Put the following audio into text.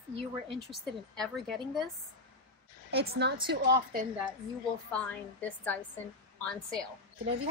You were interested in ever getting this, it's not too often that you will find this Dyson on sale. And if you